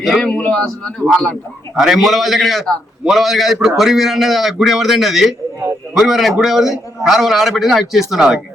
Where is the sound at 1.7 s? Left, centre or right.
Centre.